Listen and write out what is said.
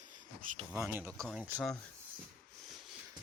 Rusztowanie do końca.